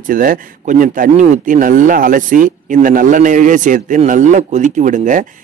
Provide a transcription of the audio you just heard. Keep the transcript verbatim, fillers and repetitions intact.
வச்சதை கொஞ்சம் தண்ணி ஊற்றி நல்லா அலசி இந்த நல்லெண்ணெயே சேர்த்து நல்லா கொதிக்க விடுங்க.